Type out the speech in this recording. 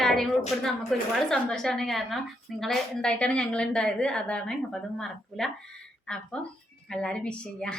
കാര്യങ്ങൾ ഉൾപ്പെടുന്ന നമുക്ക് ഒരുപാട് സന്തോഷമാണ്. കാരണം നിങ്ങളെ ഉണ്ടായിട്ടാണ് ഞങ്ങൾ ഉണ്ടായത്, അതാണ്. അപ്പോൾ അത് മറക്കൂല. അപ്പോൾ എല്ലാവരും വിഷ് ചെയ്യുക.